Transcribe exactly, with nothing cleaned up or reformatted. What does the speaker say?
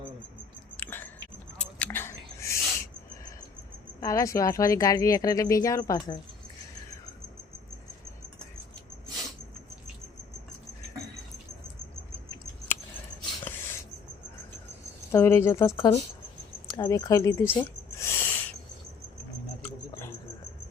હાલા શું આઠ વાગે ગાડી એકરે એટલે બે જવાનું પાછળ. તમે લઈ જતો જ ખરું. આ બે ખાઈ લીધું છે.